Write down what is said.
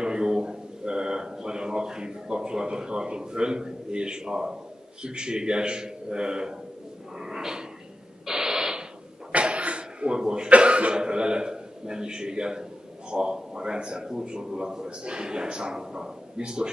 Jó, nagyon aktív kapcsolatot tartunk fönn, és a szükséges orvos, illetve lelet mennyiséget, ha a rendszer túlcsordul, akkor ezt tudják számunkra biztosítani.